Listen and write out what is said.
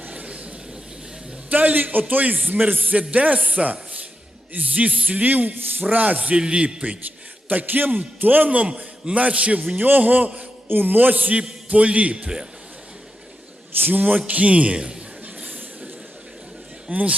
Далі отой з Мерседеса зі слів фрази ліпить, таким тоном, наче в нього у носі поліпи. Чуваки, ну.